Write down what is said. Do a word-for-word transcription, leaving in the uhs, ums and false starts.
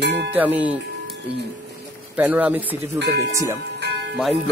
এই মুহূর্তে আমি এই প্যানোরামিক সিটি ভিউটা দেখছিলাম, মাইন্ড।